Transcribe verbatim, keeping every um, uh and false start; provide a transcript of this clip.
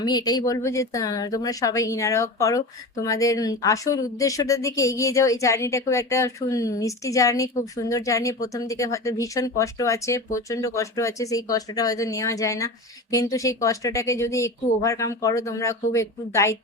আমি এটাই বলবো যে তোমরা সবাই ইনার ওয়ার্ক করো, তোমাদের আসল উদ্দেশ্যটার দিকে এগিয়ে যাও। এই জার্নিটা খুব একটা মিষ্টি জার্নি, খুব সুন্দর জার্নি। প্রথম দিকে হয়তো ভীষণ কষ্ট আছে, প্রচণ্ড কষ্ট আছে, সেই কষ্টটা হয়তো নেওয়া যায় না, কিন্তু সেই কষ্টটাকে যদি একটু ওভারকাম করো তোমরা, খুব একটু দায়িত্ব।